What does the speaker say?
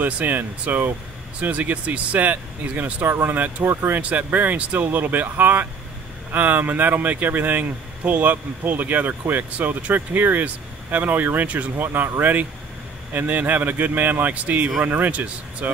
This in. So as soon as he gets these set, he's going to start running that torque wrench. That bearing's still a little bit hot, and that'll make everything pull up and pull together quick. So the trick here is having all your wrenchers and whatnot ready, and then having a good man like Steve run the wrenches. So.